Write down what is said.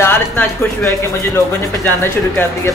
यार इतना आज खुश हुआ है कि मुझे लोगों ने पहचानना शुरू कर दिया।